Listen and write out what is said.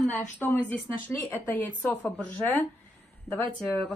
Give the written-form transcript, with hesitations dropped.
Что мы здесь нашли, это яйцо Фаберже. Давайте.